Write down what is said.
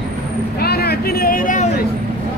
Connor, give me $8.